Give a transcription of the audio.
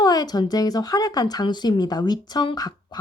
와의 전쟁에서 활약한 장수입니다. 위청.